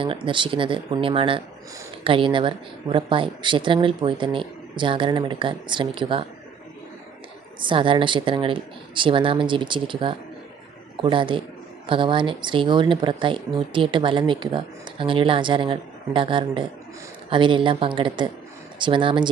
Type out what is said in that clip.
ദർശിക്കുന്നത് പുണ്യമാണ്. കഴിയുന്നവർ ഉറപ്പായും ക്ഷേത്രങ്ങളിൽ പോയി തന്നെ ജാഗരണമെടുക്കാൻ ശ്രമിക്കുക. സാധാരണ ക്ഷേത്രങ്ങളിൽ ശിവനാമം ജപിച്ചിരിക്കുക. കൂടാതെ ഭഗവാന് ശ്രീകോവിലിന് പുറത്തായി 108 വലം വയ്ക്കുക. അങ്ങനെയുള്ള ആചാരങ്ങൾ ഉണ്ടാകാറുണ്ട്. അവയിലെല്ലാം പങ്കെടുത്ത് ശിവനാമം.